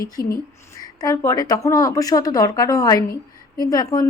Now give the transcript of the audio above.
লিখিনি। তারপরে তখন অবশ্য অত দরকারও হয়নি, কিন্তু এখন।